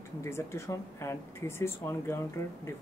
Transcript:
Dissertation and thesis on groundwater.